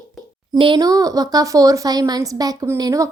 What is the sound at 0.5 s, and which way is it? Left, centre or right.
Speech, right.